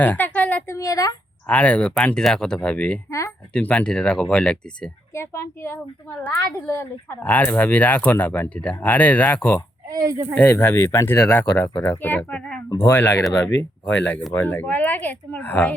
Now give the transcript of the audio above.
কিতা কইলা তুমি এরা? আরে পান্টি রাখো তো ভাবি। হ্যাঁ? তুমি পান্টিটা রাখো, ভয় লাগতেছে। কে পান্টি রাখুম? তোমার লাড লইয়া লই খারাপ। আরে ভাবি রাখো না পান্টিটা, আরে রাখো। এই যে ভাই। এই ভাবি পান্টিটা রাখো, রাখো, রাখো, কে রাখো। পারাম? ভয় লাগে রে ভাবি, ভয় লাগে, ভয় লাগে। ভয় লাগে তোমার? হ্যাঁ। ভয়।